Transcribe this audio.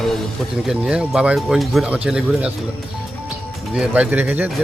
পত্নীকে নিয়ে বাবা ওই ঘুরে আমার ছেলে ঘুরে আসলো, দিয়ে বাড়িতে রেখেছে। দিয়ে।